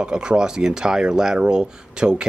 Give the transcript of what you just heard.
Across the entire lateral toe.